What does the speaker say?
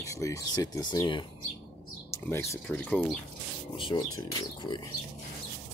Actually sit this in. It makes it pretty cool. I'm gonna show it to you real quick.